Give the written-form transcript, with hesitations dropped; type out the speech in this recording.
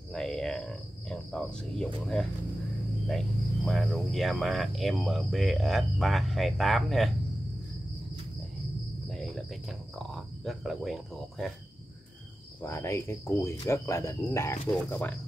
Này an toàn sử dụng ha. Đây Maruyama MBS 328 ha. Đây là cái chân cọ rất là quen thuộc ha. Và đây cái cùi rất là đỉnh đạt luôn các bạn.